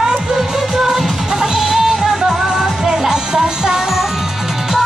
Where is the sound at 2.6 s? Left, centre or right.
Centre.